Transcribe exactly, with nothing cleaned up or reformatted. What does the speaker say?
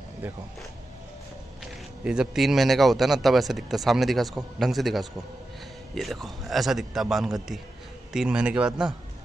देखो ये जब तीन महीने का होता है ना तब ऐसा दिखता है। सामने दिखा इसको, ढंग से दिखा इसको। ये देखो ऐसा दिखता है बान गद्दी तीन महीने के बाद ना।